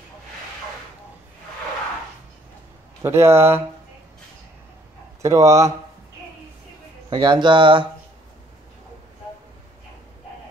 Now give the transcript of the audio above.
도리야, 들어와. 여기 앉아.